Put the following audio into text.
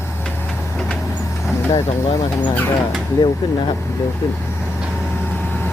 ได้200มาทำงานก็เร็วขึ้นนะครับ เร็วขึ้น